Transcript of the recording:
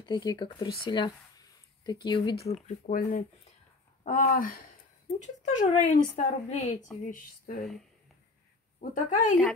Такие, как труселя. Такие увидела, прикольные. Ну, что-то тоже в районе 100 рублей эти вещи стоили. Вот такая.